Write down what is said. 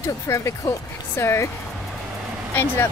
Took forever to cook, so I ended up